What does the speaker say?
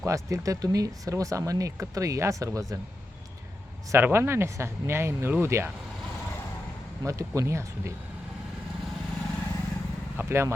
असतील तर तुम्ही सर्वसामान्य एकत्र या सर्वजण, सर्वांना न्याय मिळू द्या, मग ते कोणी असू दे. आपल्या.